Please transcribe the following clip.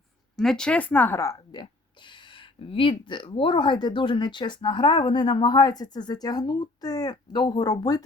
Нечесна гра йде. Від ворога йде дуже нечесна гра, вони намагаються це затягнути, довго робити.